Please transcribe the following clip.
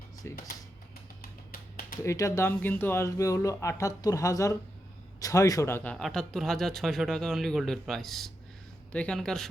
6। তো এটার দাম কিন্তু আসবে হলো 78,600 টাকা, 78,600 টাকা অনলি গোল্ডের প্রাইস। তো এখানকার।